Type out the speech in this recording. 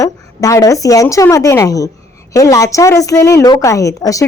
धाडस यांच्यामध्ये नाही. हे लाचार असलेले लोक आहेत, अशी.